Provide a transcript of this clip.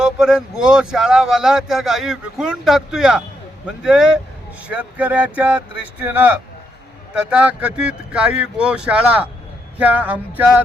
तोपर्यंत गोशाळावाला त्या गायी विकून टाकतोया. म्हणजे शेतकऱ्याच्या दृष्टीनं तथाकथित काही गोशाळा ह्या आमच्या.